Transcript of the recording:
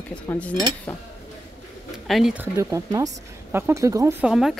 99, 1 litre de contenance. Par contre, le grand format,